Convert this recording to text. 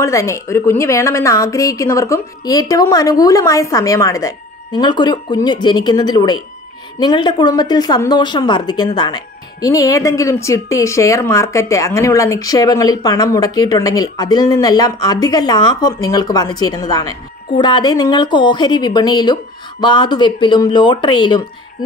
തന്നെ ഒരു കുഞ്ഞ് വേണമെന്ന് ആഗ്രഹിക്കുന്നവർക്കും ഏറ്റവും അനുകൂലമായ സമയമാണിത്. നിങ്ങൾക്കൊരു കുഞ്ഞു ജനിക്കുന്നതിലൂടെ നിങ്ങളുടെ കുടുംബത്തിൽ സന്തോഷം വർദ്ധിക്കുന്നതാണ്. ഇനി ഏതെങ്കിലും ചിട്ടി, ഷെയർ മാർക്കറ്റ് അങ്ങനെയുള്ള നിക്ഷേപങ്ങളിൽ പണം മുടക്കിയിട്ടുണ്ടെങ്കിൽ അതിൽ നിന്നെല്ലാം അധിക ലാഭം നിങ്ങൾക്ക് വന്നു ചേരുന്നതാണ്. കൂടാതെ നിങ്ങൾക്ക് ഓഹരി വിപണിയിലും വാതുവെപ്പിലും ലോട്ടറിയിലും